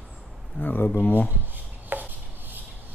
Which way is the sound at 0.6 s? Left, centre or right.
Left.